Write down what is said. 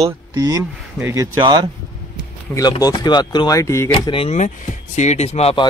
3, एक ये 4। Glove box की बात करूँ भाई ठीक है इस रेंज में। सीट इसमें आप।